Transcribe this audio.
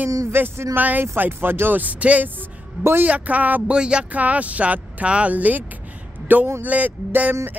Invest in my fight for justice. Booyaka, booyaka, shatta lick. Don't let them.